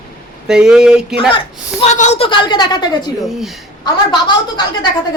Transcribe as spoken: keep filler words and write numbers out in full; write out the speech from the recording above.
তা এই এই কেনা আমার বাবাও তো কালকে দেখাতে গেছিল, আমার বাবাও তো কালকে দেখাতে।